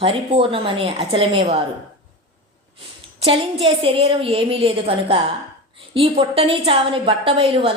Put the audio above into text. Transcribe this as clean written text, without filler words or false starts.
పరిపూర్ణమనే అచలమే వారు. చలించే శరీరం ఏమీ లేదు కనుక ఈ పుట్టని చావని బట్టబయలు.